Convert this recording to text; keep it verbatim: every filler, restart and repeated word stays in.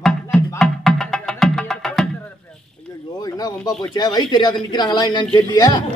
ஐயோ, என்ன ரொம்ப போச்சே, வழி தெரியாத நிக்கிறாங்களா என்னன்னு தெரியலையே.